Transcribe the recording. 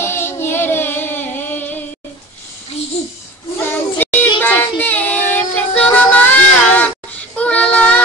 Yere. Sensiz ben nefes alamam. Buralar.